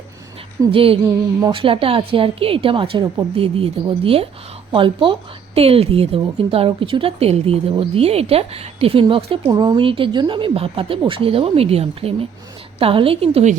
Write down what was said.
যে মশলাটা আছে আর কি, এটা মাছের ওপর দিয়ে দিয়ে দেবো। দিয়ে অল্প তেল দিয়ে দেবো, কিন্তু আরও কিছুটা তেল দিয়ে দেবো। দিয়ে এটা টিফিন বক্সে 15 মিনিটের জন্য আমি ভাপাতে বসিয়ে দেবো মিডিয়াম ফ্লেমে, তাহলেই কিন্তু হয়ে যাবে।